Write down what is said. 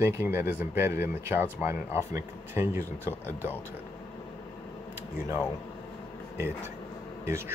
Thinking that is embedded in the child's mind and often it continues until adulthood. You know, it is true.